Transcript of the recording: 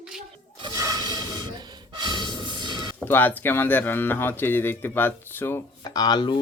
তো আজকে আমাদের রান্না হচ্ছে, এই যে দেখতে পাচ্ছ, আলু।